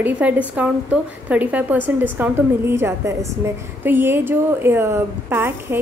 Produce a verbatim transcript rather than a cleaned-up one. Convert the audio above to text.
Thirty five discount तो thirty five percent discount तो मिल ही जाता है इसमें। तो ये जो पैक है।